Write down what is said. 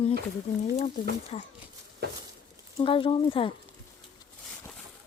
Kuv tus me nyuam tus me ntxhais, nqa zoo me ntxhais.